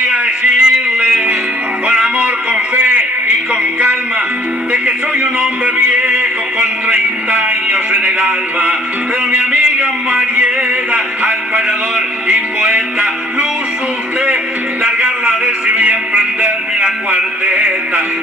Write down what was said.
Decirle con amor, con fe y con calma, de que soy un hombre viejo con 30 años en el alma, pero mi amiga Mariela, al payador y poeta, luzo usted largar la décima y emprenderme la cuarteta.